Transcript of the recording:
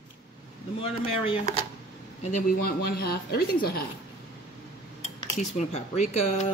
The more the merrier. And then we want 1/2. Everything's a half. Teaspoon of paprika.